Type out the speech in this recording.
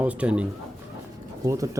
Outstanding কবুতরটা।